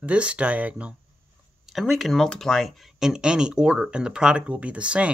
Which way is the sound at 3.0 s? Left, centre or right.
Centre.